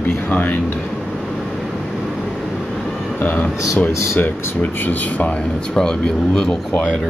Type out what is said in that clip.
Behind Soi 6, which is fine. It's probably be a little quieter.